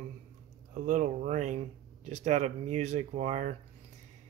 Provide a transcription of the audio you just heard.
A little ring just out of music wire.